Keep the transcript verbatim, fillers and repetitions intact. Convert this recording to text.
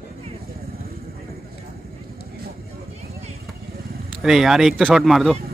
अरे यार एक तो शॉट मार दो।